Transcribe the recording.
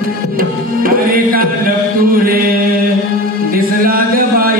अरे का लपतू रे दिसला ग बाई.